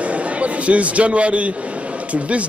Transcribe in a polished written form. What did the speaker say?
Since January to this.